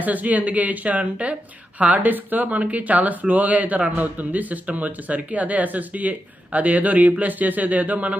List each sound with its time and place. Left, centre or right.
0.0 s a man's voice: right
2.0 s a man's voice: right